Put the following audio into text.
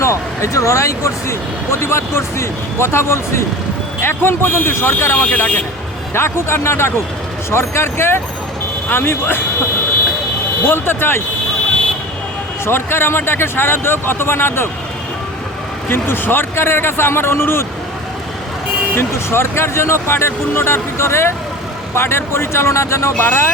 এই যে লড়াই করছি, প্রতিবাদ করছি, কথা বলছি, এখন পর্যন্ত সরকার আমাকে ডাকে না। ডাকুক আর না ডাকুক, সরকারকে আমি বলতে চাই, সরকার আমার ডাকে সাড়া দেখ অথবা না দেখ, কিন্তু সরকারের কাছে আমার অনুরোধ, কিন্তু সরকার যেন পাটের পণ্যটার ভিতরে পাটের পরিচালনা যেন বাড়ায়।